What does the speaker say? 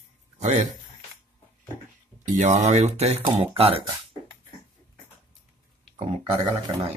A ver. Y ya van a ver ustedes cómo carga. Cómo carga la Canaima.